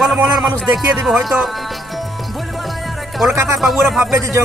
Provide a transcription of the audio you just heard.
জঙ্গলমহলের মানুষ দেখিয়ে দেবে, হয়তো কলকাতার বাবুরা ভাববে যে।